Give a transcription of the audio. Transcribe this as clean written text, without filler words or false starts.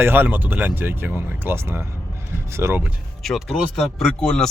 І гальма тут, гляньте, яке воно класно все робить. Чітко. Просто прикольна.